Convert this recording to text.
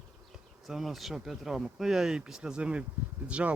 Це у нас що, 5 рамок. Ну, я її після зими піджав.